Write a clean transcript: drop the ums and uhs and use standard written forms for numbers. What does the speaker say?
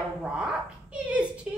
Rock. It is too